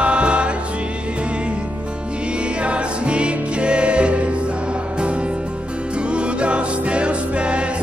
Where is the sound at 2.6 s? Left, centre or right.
Right.